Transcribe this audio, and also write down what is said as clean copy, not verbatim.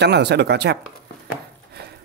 Chắn là sẽ được cá chép.